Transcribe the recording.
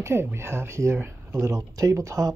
Okay, we have here a little tabletop.